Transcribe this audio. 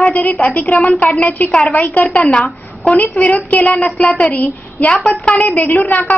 हजेरीत अतिक्रमण काढण्याची कारवाई करताना कोणीच विरोध केला नसला तरी या पथकाने देगलूर नाका.